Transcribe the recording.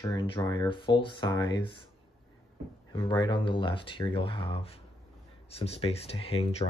And dryer, full size. And right on the left here, you'll have some space to hang dry.